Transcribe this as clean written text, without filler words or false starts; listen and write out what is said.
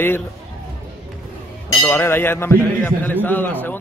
Dando barrera ahí a Edman Benavides, finalizado el segundo.